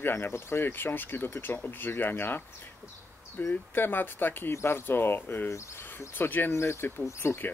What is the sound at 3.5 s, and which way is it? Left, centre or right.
Speech, left.